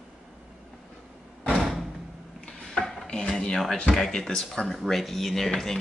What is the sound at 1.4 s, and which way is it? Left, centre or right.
Door, centre.